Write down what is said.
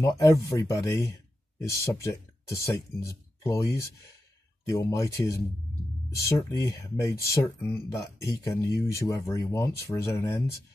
Not everybody is subject to Satan's ploys. The Almighty has certainly made certain that he can use whoever he wants for his own ends.